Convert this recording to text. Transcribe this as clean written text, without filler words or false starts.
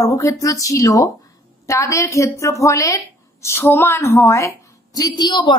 বর্গক্ষেত্র ছিল তাদের ক্ষেত্রফলের সমান হয় তৃতীয়।